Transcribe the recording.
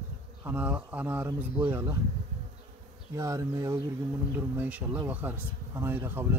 Ana arımız boyalı. Yarın veya öbür gün bunun durumuna inşallah bakarız. Anayı da kabul.